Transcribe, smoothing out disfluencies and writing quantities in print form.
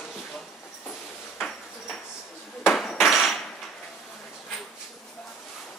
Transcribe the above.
But it's really.